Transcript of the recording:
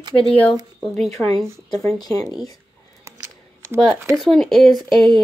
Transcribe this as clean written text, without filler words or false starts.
Video of me trying different candies. But this one is a